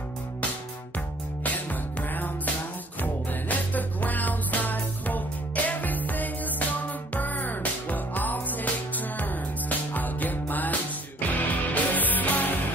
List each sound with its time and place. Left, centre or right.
0.9 s music: left